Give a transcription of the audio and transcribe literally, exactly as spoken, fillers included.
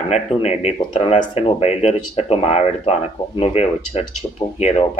అన్నట్టు నేను నీకు ఉత్తరం రాస్తే నువ్వు బయలుదేరి వచ్చినట్టు మా ఆవిడతో అనకు, నువ్వే వచ్చినట్టు చెప్పు. ఏదో.